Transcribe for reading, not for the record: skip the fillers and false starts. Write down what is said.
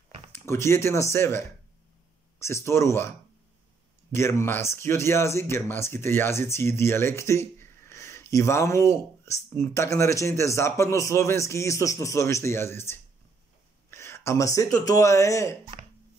Кога ќе идете на север, се створува германскиот јазик, германските јазици и дијалекти, и ваму така наречените западнословенски и источнословенски јазици. Ама сето тоа е